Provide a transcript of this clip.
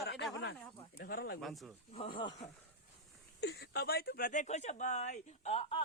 এটা হরা নাই, হবা। এটা হরা লাগবে। বানছো। সবাই তোমরা দেখো সবাই। আ আ।